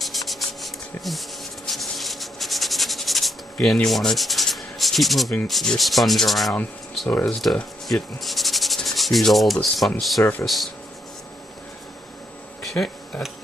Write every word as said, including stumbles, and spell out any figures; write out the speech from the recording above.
Okay. Again, you want to keep moving your sponge around so as to get use all the sponge surface. Okay, that.